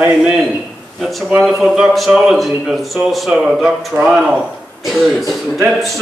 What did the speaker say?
Amen. That's a wonderful doxology, but it's also a doctrinal truth. The depths